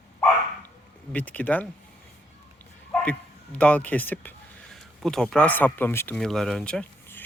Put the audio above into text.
Bitkiden bir dal kesip bu toprağa saplamıştım yıllar önce.